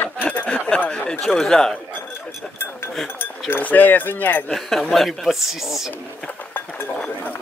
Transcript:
E ce lo sai. Ce lo sai. Sei segnato. A mani bassissime.